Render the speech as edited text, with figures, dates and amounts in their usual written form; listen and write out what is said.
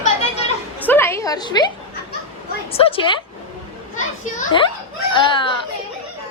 શું લાવી હર્ષવી? શું છે? હે?